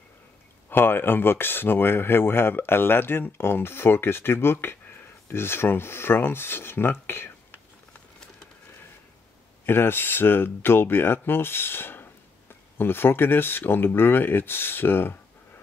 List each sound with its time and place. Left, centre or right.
0.7 s speech: left
9.7 s speech: left